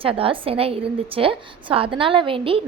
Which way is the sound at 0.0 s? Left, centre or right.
Right.